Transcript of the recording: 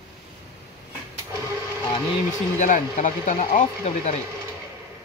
Ni mesin jalan. Kalau kita nak off, kita boleh tarik.